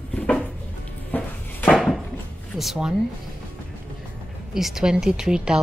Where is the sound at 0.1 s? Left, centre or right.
Left.